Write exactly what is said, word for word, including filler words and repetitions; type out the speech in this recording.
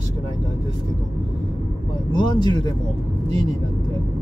しくないんであれですけど、まあ、ムアンジルでもにいになって。